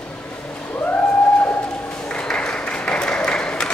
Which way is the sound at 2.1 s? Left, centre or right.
Centre.